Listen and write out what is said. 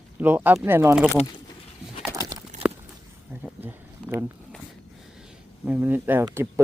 โลอัพแน่นอนครับผม ไปครับเดี๋ยวโดน ไม่แต่กิบเปอ